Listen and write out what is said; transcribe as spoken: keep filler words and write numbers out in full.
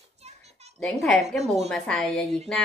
Điển thèm cái mùi mà xài Việt Nam.